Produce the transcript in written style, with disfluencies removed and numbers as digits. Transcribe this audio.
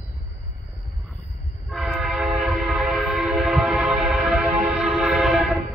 (no speech)